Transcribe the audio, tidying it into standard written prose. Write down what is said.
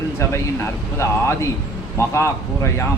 சபையின் அற்புத ஆதி மகா கூரையாம்.